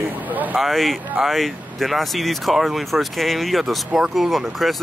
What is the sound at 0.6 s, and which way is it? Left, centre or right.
Speech, centre.